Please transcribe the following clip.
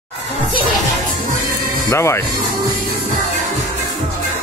Давай.